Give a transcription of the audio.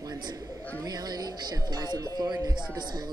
Once. In reality, Chef lies on the floor next to the small.